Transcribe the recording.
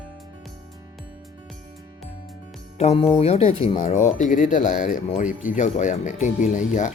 တောင်ပေါ်ရောက်တဲ့ချိန်မှာတော့တိကလေးတက်လာရတဲ့အမောတွေပြေပြောက်သွားရမယ်။တိမ်ပင်လန်ကြီးက